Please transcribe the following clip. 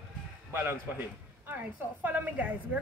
Balance for him. All right, so follow me, guys. We're